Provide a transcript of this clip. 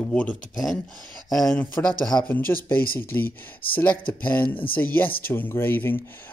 Wood of the pen. And for that to happen, just basically select the pen and say yes to engraving.